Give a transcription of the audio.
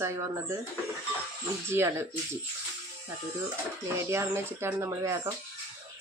ആയി വന്നത് വിജിയാണ്. വിജി അതൊരു ലേഡിയാണെന്ന് വെച്ചിട്ടാണ് നമ്മൾ വേഗം.